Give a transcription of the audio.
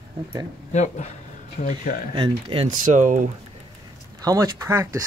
Okay. Yep. Okay. And so, how much practice